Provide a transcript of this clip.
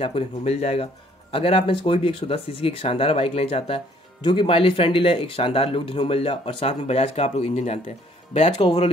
आपको देखने को मिल जाएगा। अगर आप में से कोई भी 110 सीसी की एक शानदार बाइक लेना चाहता है जो कि माइलेज फ्रेंडली है, एक शानदार लुक देखने को मिल जाए और साथ में बजाज का आप लोग इंजन जानते हैं, बजाज का ओवरऑल।